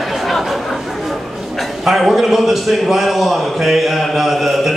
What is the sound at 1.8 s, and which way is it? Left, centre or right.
A man's voice, centre.